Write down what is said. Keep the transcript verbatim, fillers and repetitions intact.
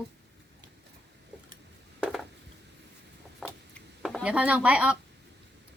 เดี๋ยวพาน้องไปออก